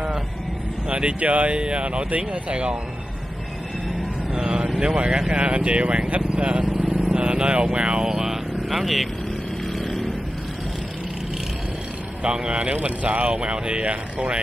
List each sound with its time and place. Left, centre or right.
0.8 s speech: right
4.3 s speech: right; by 9.1 s centre
9.7 s vehicle: centre
12.2 s speech: right